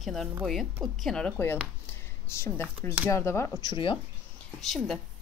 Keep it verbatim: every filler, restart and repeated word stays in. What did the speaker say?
Kenarını boyayın. Bu kenara koyalım. Şimdi rüzgar da var, uçuruyor. Şimdi.